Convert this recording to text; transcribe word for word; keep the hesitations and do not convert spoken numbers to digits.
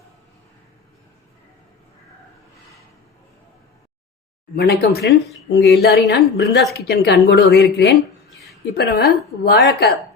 வணக்கம் ஃப்ரெண்ட்ஸ், உங்கள் எல்லாரையும் நான் பிருந்தாஸ் கிச்சனுக்கு அன்போடு வரவேற்கிறேன். இப்போ நம்ம வாழைக்காய்.